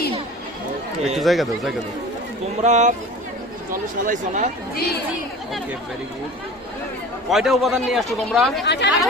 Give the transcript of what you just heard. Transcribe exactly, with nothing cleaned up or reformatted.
একটু জায়গা দাও, জায়গা দাও। তোমরা চলো সাজাইছো না? Okay, very good. কয়টা উপাদান নিয়ে আসছো তোমরা?